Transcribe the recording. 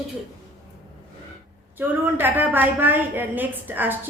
চলুন, tata, bye bye, next আসছি।